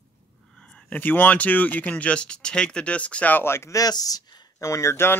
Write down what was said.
And if you want to, you can just take the discs out like this, and when you're done